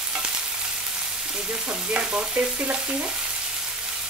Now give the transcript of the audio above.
ये जो सब्जी है बहुत टेस्टी लगती है।